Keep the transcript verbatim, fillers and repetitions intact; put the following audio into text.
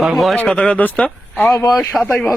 তোমার বয়স কত গো দোস্ত? আমার বয়স সাতাইশ বছর।